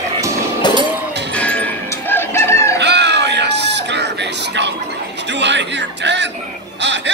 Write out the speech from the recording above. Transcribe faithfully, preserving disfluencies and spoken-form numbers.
Now, you scurvy scoundrels, do I hear ten? A